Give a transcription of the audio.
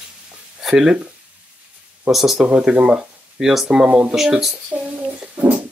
Philipp, was hast du heute gemacht? Wie hast du Mama unterstützt?